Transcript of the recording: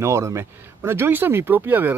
Enorme. Bueno, yo hice mi propia